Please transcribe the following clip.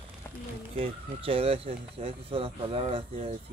Ok, muchas gracias. Estas son las palabras de.